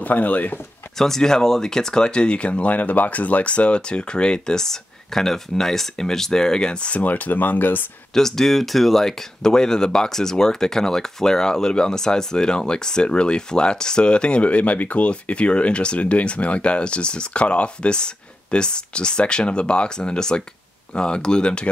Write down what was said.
Finally. So once you do have all of the kits collected, you can line up the boxes like so to create this kind of nice image there. Again, similar to the mangas. Just due to like the way that the boxes work, they kind of like flare out a little bit on the sides so they don't like sit really flat. So I think it might be cool if you were interested in doing something like that, is just cut off this just section of the box and then just like glue them together.